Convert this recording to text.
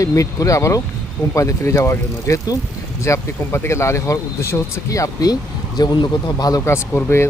Meet করে আবারও কোম্পানিতে ফিরে যাওয়ার জন্য। যেহেতু যে আপনি কোম্পানি থেকে লারি হওয়ার উদ্দেশ্য হচ্ছে কি, আপনি যে অন্য কোথাও ভালো কাজ করবেন।